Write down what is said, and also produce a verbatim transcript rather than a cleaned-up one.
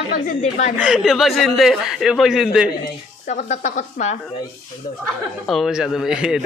Pagsindi pa, no? Yung pagsindi, yung pagsindi. Takot na takot pa. Guys, huwag daw siya. Oo, masyado may.